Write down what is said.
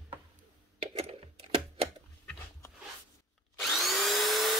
(no speech)